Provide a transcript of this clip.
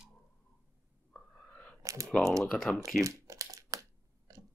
ลองแล้วก็ทำคลิป